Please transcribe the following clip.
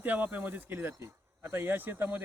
त्या वाफ्यामध्येच केली जाते. आता या शेतामध्ये.